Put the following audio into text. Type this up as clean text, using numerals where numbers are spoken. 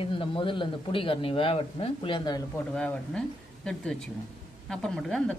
இந்த முதல்ல இந்த புடிக்கரணி வேவட்டுன்னு புளியாந்தழையில் போட்டு வேவட்டுன்னு எடுத்து வச்சுக்கணும். அப்புறமேட்டுக்கா இந்த